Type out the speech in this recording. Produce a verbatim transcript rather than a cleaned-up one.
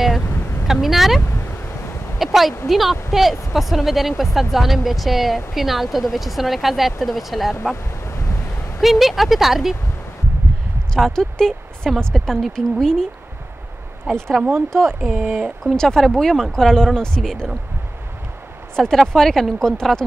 Camminare. E poi di notte si possono vedere in questa zona invece più in alto, dove ci sono le casette, dove c'è l'erba. Quindi a più tardi! Ciao a tutti, stiamo aspettando i pinguini, è il tramonto e comincia a fare buio ma ancora loro non si vedono. Salterà fuori che hanno incontrato.